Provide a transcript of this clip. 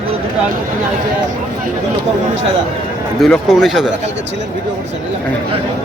2,19,000। 2,19,000। কালকে ছিলেন, ভিডিও করছেন। হ্যাঁ।